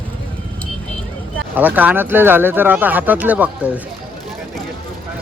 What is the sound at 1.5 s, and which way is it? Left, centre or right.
Speech, centre.